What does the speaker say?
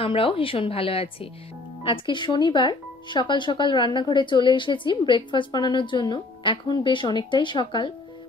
আমরাও ভীষণ ভালো আছি। আজকে শনিবার, সকাল সকাল রান্নাঘরে চলে এসেছি ব্রেকফাস্ট বানানোর জন্য। এখন বেশ অনেকটাই সকাল।